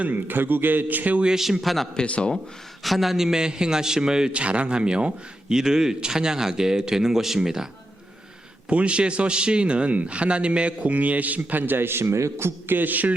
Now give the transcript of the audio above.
결국에 최후의 심판 앞에서 하나님의 행하심을 자랑하며 이를 찬양하게 되는 것입니다. 본시에서 시인은 하나님의 공의의 심판자이심을 굳게